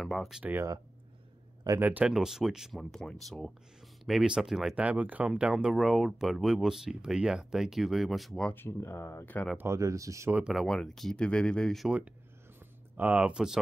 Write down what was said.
Unboxed a Nintendo Switch at one point, so maybe something like that would come down the road, but we will see. But yeah, thank you very much for watching. I kind of apologize this is short, but I wanted to keep it very, very short. For some.